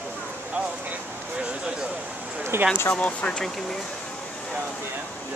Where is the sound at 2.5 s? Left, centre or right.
Right.